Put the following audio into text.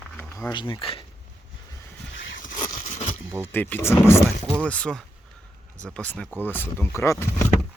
Багажник. Болти під запасне колесо. Запасне колесо, домкрат.